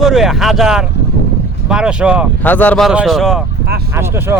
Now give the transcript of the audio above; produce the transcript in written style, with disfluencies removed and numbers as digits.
1000 1200। 1000 1200। 600 800।